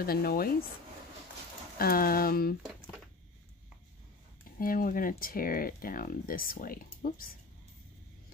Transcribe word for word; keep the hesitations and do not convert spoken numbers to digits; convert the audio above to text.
The noise. Um, and then we're gonna tear it down this way. Whoops.